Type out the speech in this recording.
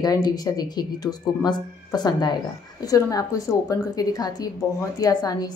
And Divisha देखेगी तो उसको मस्त पसंद आएगा। तो चलो मैं आपको इसे ओपन करके दिखाती हूँ। बहुत ही आसानी।